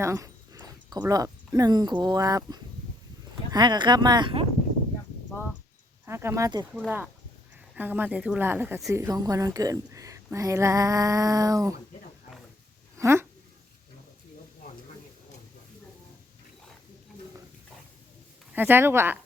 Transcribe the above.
น้อง ครบรอบ1 ขวบ หากะกลับมา บ่ หากะมาแต่ธุระ หากะมาแต่ธุระแล้วก็ซื้อของขวัญวันเกิดมาให้เรา ฮะ หาใจลูกละ